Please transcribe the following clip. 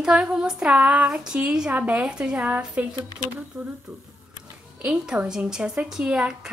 Então eu vou mostrar aqui já aberto, já feito tudo, tudo, tudo. Então, gente, essa aqui é a